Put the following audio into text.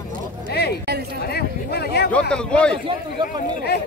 Yo te los voy.